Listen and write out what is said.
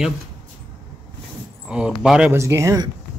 अब, और 12 बज गए हैं।